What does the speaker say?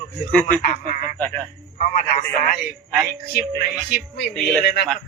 เขามาถามหา เขามาถามหาอีกไหนคลิปไหนคลิปไม่มีเลยนะ มา